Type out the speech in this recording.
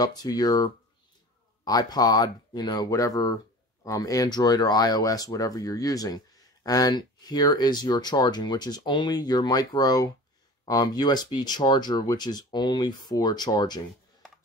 Up to your iPod, you know, whatever, Android or iOS, whatever you're using. And here is your charging, which is only your micro USB charger, which is only for charging.